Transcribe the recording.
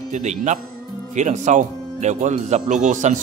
Trên đỉnh nắp phía đằng sau đều có dập logo Sansui.